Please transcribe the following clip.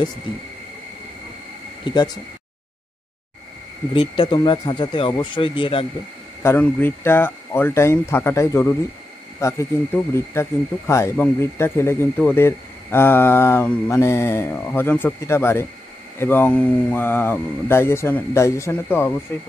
দিই, ঠিক আছে। গ্রিডটা তোমরা খাঁচাতে অবশ্যই দিয়ে রাখবে, কারণ গ্রিডটা অল টাইম থাকাটাই জরুরি। পাখি কিন্তু গ্রিডটা কিন্তু খায় এবং গ্রিডটা খেলে কিন্তু ওদের মানে হজম শক্তিটা বাড়ে এবং ডাইজেশনে তো অবশ্যই।